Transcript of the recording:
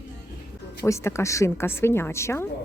Ось така шинка свиняча.